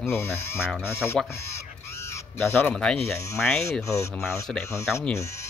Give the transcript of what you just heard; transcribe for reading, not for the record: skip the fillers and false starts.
Luôn nè, màu nó xấu quắc. Đa số là mình thấy như vậy, máy thường thì màu nó sẽ đẹp hơn trống nhiều.